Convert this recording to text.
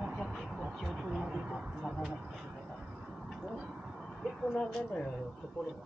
結構なのよ、ところが。